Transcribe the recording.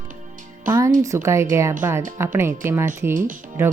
પાન સુકાઈ ગયા બાદ આપણે તેમાંથી.